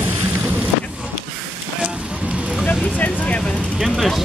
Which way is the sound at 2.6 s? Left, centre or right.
Left.